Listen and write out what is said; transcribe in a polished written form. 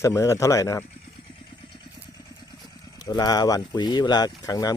เสมอกันเท่าไหร่นะครับ เวลาหว่านปุ๋ยเวลาขังน้ำ